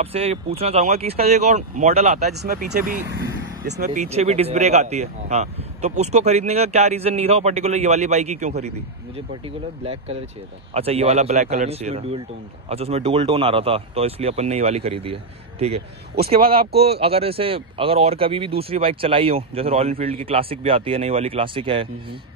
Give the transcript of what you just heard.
आपसे पूछना चाहूँगा कि इसका एक और मॉडल आता है जिसमें पीछे भी डिस्क ब्रेक आती है। हाँ, तो उसको खरीदने का क्या रीज़न नहीं था और पर्टिकुलर ये वाली बाइक ही क्यों खरीदी? मुझे particular black colour चाहिए था। अच्छा, ये वाला ब्लैक कलर चाहिए था, डुअल टोन था। अच्छा, उसमें डुअल टोन आ रहा था तो इसलिए अपन ने ये वाली खरीदी है। ठीक है। उसके बाद आपको अगर और कभी भी दूसरी बाइक चलाई हो, जैसे रॉयल एनफील्ड की क्लासिक भी आती है, नई वाली क्लासिक है,